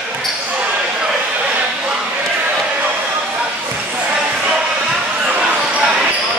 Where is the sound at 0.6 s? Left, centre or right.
Centre.